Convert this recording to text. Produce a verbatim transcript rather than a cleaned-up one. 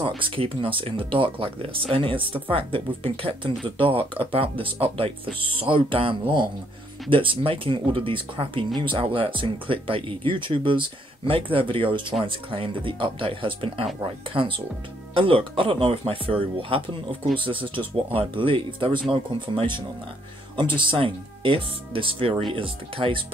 Sucks keeping us in the dark like this, and it's the fact that we've been kept in the dark about this update for so damn long that's making all of these crappy news outlets and clickbaity YouTubers make their videos trying to claim that the update has been outright cancelled. And look, I don't know if my theory will happen, of course this is just what I believe, there is no confirmation on that. I'm just saying, if this theory is the case,